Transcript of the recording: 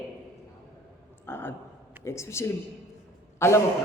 Especially Allama.